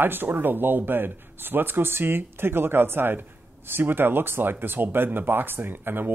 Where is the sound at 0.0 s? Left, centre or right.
Right.